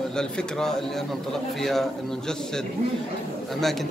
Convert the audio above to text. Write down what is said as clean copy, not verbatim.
للفكرة اللي أنا انطلقت فيها إنه نجسد أماكن.